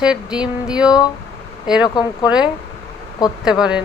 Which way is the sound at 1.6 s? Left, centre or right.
Centre.